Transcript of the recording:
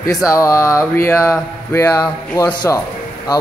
This is our rear workshop.